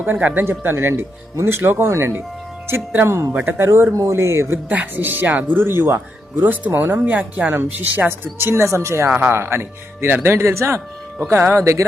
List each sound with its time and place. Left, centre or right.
0.0 s speech: right
3.3 s speech: right
3.7 s speech: right
9.0 s speech: right